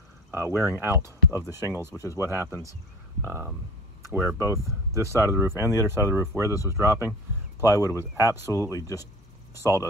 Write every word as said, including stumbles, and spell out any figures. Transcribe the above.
uh, wearing out of the shingles, which is what happens, um, where both this side of the roof and the other side of the roof, where this was dropping, plywood was absolutely just sawdust.